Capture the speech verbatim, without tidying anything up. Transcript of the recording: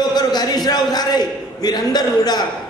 ఒక్కరు హరీష్ రావు సారే, మీరందరూ కూడా.